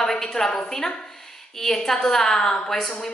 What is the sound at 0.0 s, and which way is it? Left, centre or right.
A woman's voice, centre.